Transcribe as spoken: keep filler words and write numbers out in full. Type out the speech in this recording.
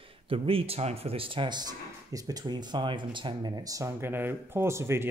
The read time for this test is between five and ten minutes. So I'm going to pause the video.